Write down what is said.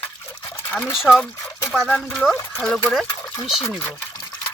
আমি সব উপাদানগুলো ভালো করে মিশিয়ে নিব।